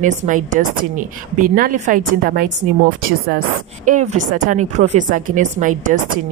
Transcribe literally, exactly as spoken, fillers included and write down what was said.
Against my destiny be nullified in the mighty name of Jesus. Every satanic prophecy against my destiny.